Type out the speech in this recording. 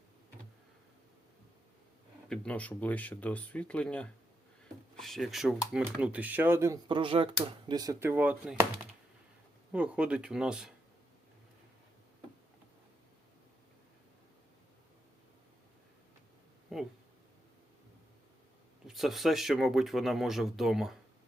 Підношу ближче до освітлення. Якщо вмикнути ще один прожектор 10 ватний, виходить у нас ну, це все, що, мабуть, вона може вдома.